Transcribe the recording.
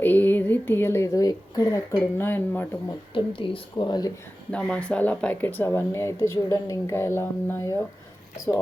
ఏది తీయలేదు, ఎక్కడిదక్కడ ఉన్నాయన్నమాట. మొత్తం తీసుకోవాలి. నా మసాలా ప్యాకెట్స్ అవన్నీ అయితే చూడండి ఇంకా ఎలా ఉన్నాయో. సో.